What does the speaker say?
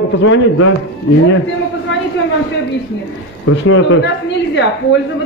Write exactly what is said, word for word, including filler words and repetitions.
Позвонить, да? И мне... Можете ему позвонить, он вам все объяснит. Потому что это... У нас нельзя пользоваться.